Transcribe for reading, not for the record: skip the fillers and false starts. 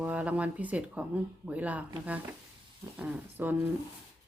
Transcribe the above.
รางวัลพิเศษของหวยลาวนะคะ ส่วน